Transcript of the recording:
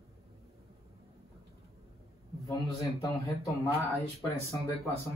Vamos então retomar a expressão da equação